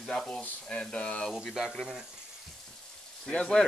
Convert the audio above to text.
These apples, and we'll be back in a minute. See you guys later.